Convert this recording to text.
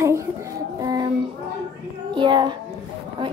Yeah.